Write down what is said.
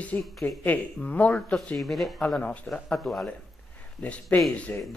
Che è molto simile alla nostra attuale. Le spese.